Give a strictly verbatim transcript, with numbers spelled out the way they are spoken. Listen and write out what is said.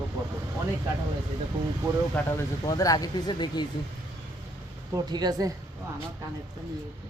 কত অনেক কাঁঠাল হয়েছে, দেখো উপরেও কাঁঠাল হয়েছে, তোমাদের আগে পিছে দেখিয়েছি। তো ঠিক আছে। ও আমার কানেরটা নিয়েছে।